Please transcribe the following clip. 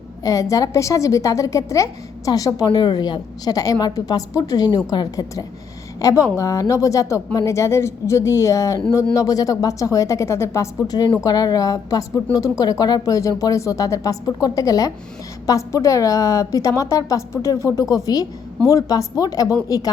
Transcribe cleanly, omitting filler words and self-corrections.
যারা পেশাজীবী তাদের ক্ষেত্রে 415 রিয়াল, সেটা MRP passport renew করার ক্ষেত্রে। এবং নবজাতক মানে যাদের যদি নবজাতক বাচ্চা হয়ে থাকে তাদের পাসপোর্ট রিনিউ করার, পাসপোর্ট নতুন করে করার প্রয়োজন পড়ে, সো তাদের পাসপোর্ট করতে গেলে পাসপোর্টের পিতামাতার পাসপোর্টের ফটোকপি, মূল পাসপোর্ট এবং।